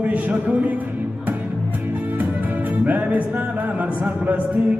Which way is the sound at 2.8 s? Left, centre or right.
Right.